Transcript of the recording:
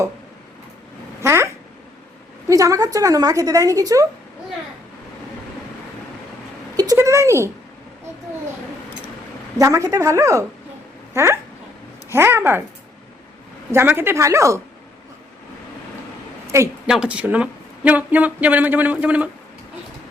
হ্যাঁ, তুমি জামা খাচ্ছ কেন? মা খেতে দেয়নি কিছু? কিচ্ছু খেতে দেয়নি? জামা খেতে ভালো? হ্যাঁ হ্যাঁ, আবার জামা খেতে ভালো। এই জামা খাচ্ছিস কেন? নামা নামা নামা, জামা নামা, জামা নামা, জামা নামা।